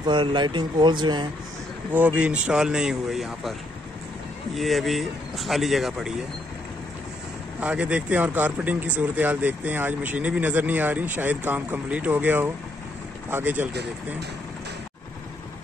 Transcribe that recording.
पर lighting poles जो हैं वो अभी इंस्टॉल नहीं हुए यहाँ पर, ये अभी खाली जगह पड़ी है। आगे देखते हैं और कारपेटिंग की सूरत हाल देखते हैं। आज मशीनें भी नज़र नहीं आ रही, शायद काम कंप्लीट हो गया हो। आगे चल के देखते हैं।